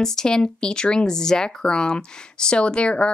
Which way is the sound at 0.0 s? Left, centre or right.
Centre.